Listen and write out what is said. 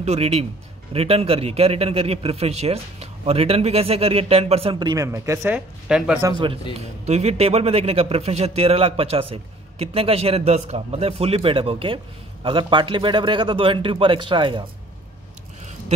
To redeem, return कर रही है। क्या रिटर्न कर रही है? Preference shares. और रिटर्न भी कैसे कर रही है? 10% प्रीमियम में। कैसे? 10%। तो ये टेबल में देखने का preference share 13,50,000 है। कितने का शेयर है? 10 का, मतलब fully paid up. Okay, अगर partly paid up रहेगा तो दो एंट्री ऊपर एक्स्ट्रा आएगा।